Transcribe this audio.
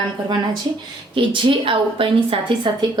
કામ કરવાના છે કે જે આ ઉપાયની સાથે સાથે.